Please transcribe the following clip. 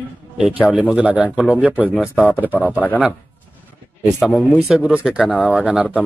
Que hablemos de la Gran Colombia, pues no estaba preparado para ganar. Estamos muy seguros que Canadá va a ganar también.